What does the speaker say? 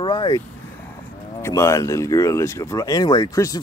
Ride. Come on, little girl, let's go for a ride. Anyway, Christopher.